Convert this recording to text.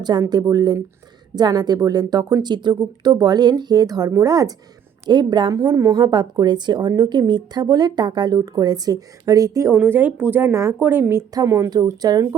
জানাতে বললেন। তখন চিত্রগুপ্ত বলেন, হে ধর্মরাজ, এই ব্রাহ্মণ মহাপাপ করেছে, অন্যকে মিথ্যা বলে টাকা লুট করেছে, রীতি অনুযায়ী পূজা না করে মিথ্যা মন্ত্র উচ্চারণ।